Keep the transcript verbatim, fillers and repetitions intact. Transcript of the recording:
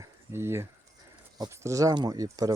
Її обстрижемо і переведемо.